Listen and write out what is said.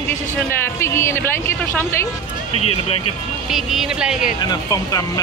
This is een piggy in a blanket or something. Piggy in a blanket. Piggy in a blanket. En een Fanta.